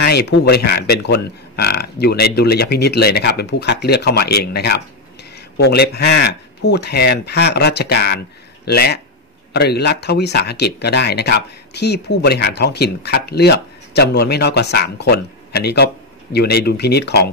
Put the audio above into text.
ให้ผู้บริหารเป็นคน อยู่ในดุลยพินิจเลยนะครับเป็นผู้คัดเลือกเข้ามาเองนะครับ วงเล็บ 5 ผู้แทนภาคราชการและ หรือรัฐวิสาหกิจก็ได้นะครับที่ผู้บริหารท้องถิ่นคัดเลือกจำนวนไม่น้อยกว่า3คนอันนี้ก็อยู่ในดุลพินิจของ